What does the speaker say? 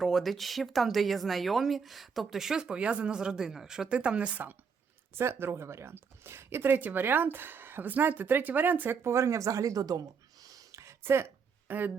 Родичів, там, де є знайомі, тобто щось пов'язане з родиною, що ти там не сам. Це другий варіант. І третій варіант, ви знаєте, третій варіант — це як повернення взагалі додому. Це